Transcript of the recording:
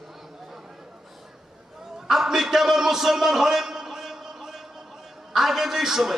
আপনি কেমন মুসলমান হলেন? আগে যেই সময়।